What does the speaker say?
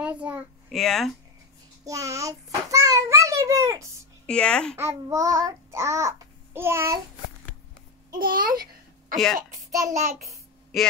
Yeah. Yes. Five running boots. Yeah. I walked up. Yeah. Then I fixed the legs. Yeah.